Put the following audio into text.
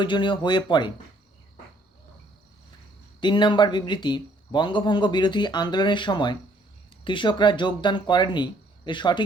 প্রয়োজনীয় হয়ে পড়ে। 3 নম্বর বিবৃতি, বঙ্গভঙ্গ বিরোধী আন্দোলনের সময় কৃষকরা যোগদান করেননি, এর সঠিক।